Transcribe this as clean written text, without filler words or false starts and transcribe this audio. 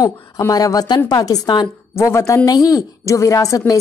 हमारा वतन पाकिस्तान वो वतन नहीं जो विरासत में।